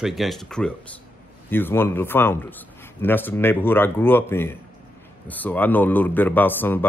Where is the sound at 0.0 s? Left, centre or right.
Centre.